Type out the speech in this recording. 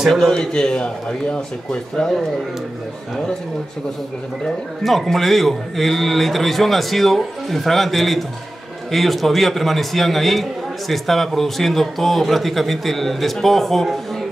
Se habla de que había secuestrado a la señora, ¿se encontraba ahí? No, como le digo, la intervención ha sido en fragante delito. Ellos todavía permanecían ahí, se estaba produciendo todo prácticamente el despojo.